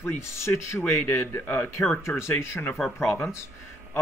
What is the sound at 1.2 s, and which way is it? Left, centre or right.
Speech, left.